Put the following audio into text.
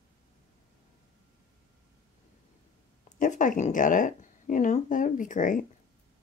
If I can get it, you know, that would be great.